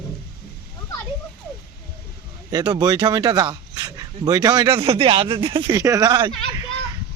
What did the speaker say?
এ তো বৈঠা মিঠা দা, বৈঠা মিঠা যদি হাতে ফিরে যায়।